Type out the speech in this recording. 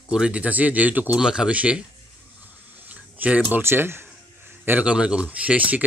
করে দিতেছি, যেহেতু কোরমা খাবে সে বলছে এরকম এরকম, সে শিখে।